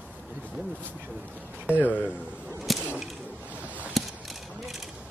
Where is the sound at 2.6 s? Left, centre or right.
Centre.